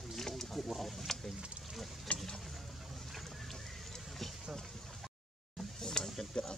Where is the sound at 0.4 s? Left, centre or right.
Centre.